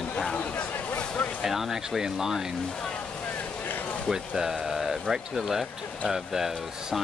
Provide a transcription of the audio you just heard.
Pounds. And I'm actually in line with right to the left of the sign.